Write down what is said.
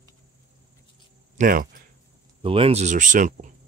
Now, the lenses are simple.